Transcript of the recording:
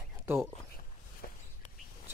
तो।